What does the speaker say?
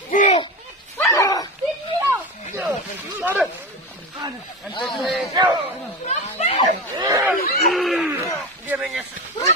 Dia menyesal.